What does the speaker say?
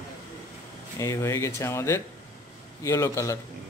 এই হয়ে গেছে আমাদের ইয়েলো কালার।